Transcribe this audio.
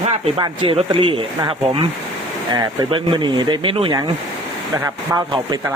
พาไปบ้านเจลอตเตอรี่นะครับผม ไปเบิ้งมื้อนี้ได้เมนูหยังนะครับบ่าวเฒ่าไปตลาด